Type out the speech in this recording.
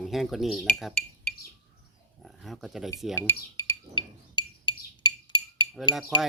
แฮงกว่านี้นะครับ เฮาก็จะได้เสียง เวลาควาย